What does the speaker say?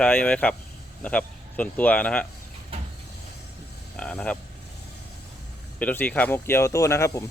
ช้ไว้ขับนะครับ ส่วนตัวนะฮะ นะครับ เป็นรถสีขาวโมเกียวออโต้นะครับผม